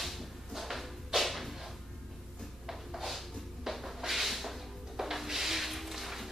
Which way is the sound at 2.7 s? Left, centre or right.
Centre.